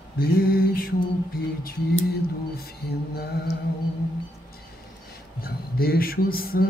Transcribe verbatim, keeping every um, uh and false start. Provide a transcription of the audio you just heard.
Deixo um pedido final, não deixo o